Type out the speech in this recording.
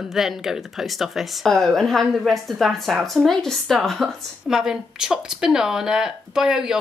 And then go to the post office. Oh, and hang the rest of that out. I made a start. I'm having chopped banana, bio.